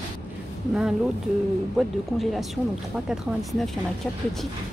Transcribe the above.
On a un lot de boîtes de congélation, donc 3,99 €, il y en a 4 petites.